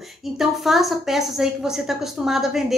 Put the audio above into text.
Então faça peças aí que você está acostumado a vender.